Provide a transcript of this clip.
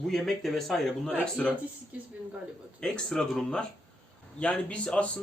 Bu yemek de vesaire bunlar ekstra 7-8 bin galiba. Ekstra durumlar. Yani biz aslında